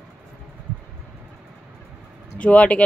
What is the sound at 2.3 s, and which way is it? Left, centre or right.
Speech, centre.